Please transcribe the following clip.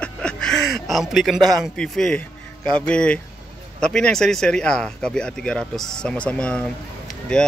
Ampli kendang PV KB. Tapi ini yang seri A, KBA 300, sama-sama dia.